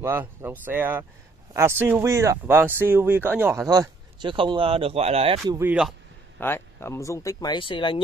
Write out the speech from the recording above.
Vâng, dòng xe CUV đó. Vâng, CUV cỡ nhỏ thôi chứ không được gọi là SUV đâu. Đấy, dung tích máy xi lanh.